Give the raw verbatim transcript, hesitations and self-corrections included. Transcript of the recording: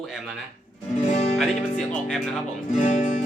แอมป์แล้วนะ อันนี้จะเป็นเสียงออกแอมป์นะครับผม